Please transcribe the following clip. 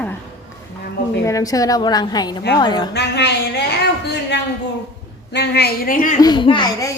งามบ่เป็น แม่น้ำเชิญเอาบ่ลังไห้นะบ่เนี่ย นั่งไห้แล้วคืนนั่งกูนั่งไห้อยู่ในห้างก็บ่ได้ได้